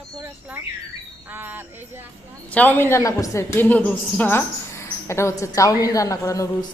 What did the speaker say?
পরে আসলাম। আর এই যে আসলাম, চাউমিন রান্না করছে কি নুডলস না, এটা হচ্ছে চাউমিন রান্না করা নুডলস।